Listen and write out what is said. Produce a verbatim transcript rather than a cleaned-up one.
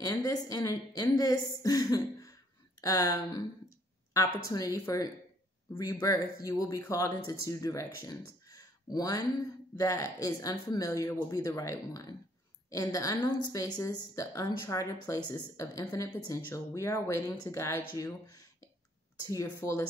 In this, in, in this um, opportunity for rebirth, you will be called into two directions. One that is unfamiliar will be the right one. In the unknown spaces, the uncharted places of infinite potential, we are waiting to guide you to your fullest.